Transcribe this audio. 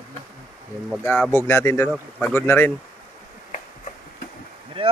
Yung mag-aabog natin doon, oh. Pagod na rin.